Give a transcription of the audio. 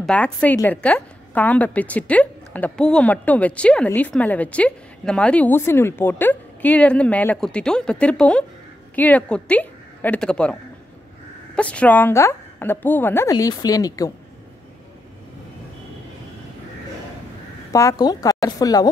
Back சைடில் இருக்க காம்பை பிச்சுட்டு அந்த பூவை மட்டும் வச்சு அந்த லீஃப் மேலே வச்சு இந்த மாதிரி ஊசி நூல் போட்டு கீழே இருந்து மேலே குத்திட்டும். இப்போ திருப்பவும் கீழே குத்தி எடுத்துக்க போகிறோம். இப்போ ஸ்ட்ராங்காக அந்த பூ வந்து அந்த லீஃப்லேயே நிற்கும். பார்க்கவும் கலர்ஃபுல்லாகவும்.